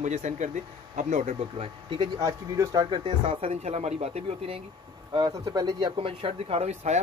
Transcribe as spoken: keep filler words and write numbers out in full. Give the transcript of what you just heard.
मुझे सेंड कर दें, अपना ऑर्डर बुक करवाएं। ठीक है जी, आज की वीडियो स्टार्ट करते हैं, साथ साथ इंशाल्लाह हमारी बातें भी होती रहेंगी। आ, सबसे पहले जी आपको मैं शर्ट दिखा रहा हूँ, साया।